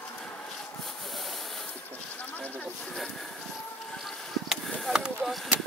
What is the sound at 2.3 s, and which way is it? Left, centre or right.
Snake, left.